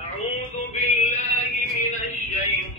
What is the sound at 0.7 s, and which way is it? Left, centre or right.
Music, left.